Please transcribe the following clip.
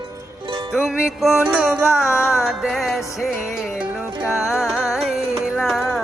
তুমি কোন বা দেশে লুকাইলা।